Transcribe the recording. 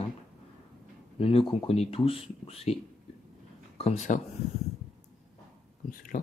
Le nœud qu'on connaît tous, c'est comme ça, comme cela.